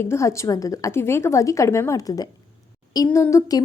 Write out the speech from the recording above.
ತೆಗೆದು ಹಚ್ಚುವಂಥದ್ದು ಅತಿ ವೇಗವಾಗಿ ಕಡಿಮೆ ಮಾಡ್ತದೆ. ಇನ್ನೊಂದು ಕೆಮ್ಮು.